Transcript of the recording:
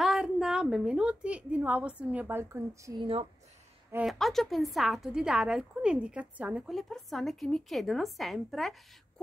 Buongiorno, benvenuti di nuovo sul mio balconcino. Oggi ho pensato di dare alcune indicazioni a quelle persone che mi chiedono sempre.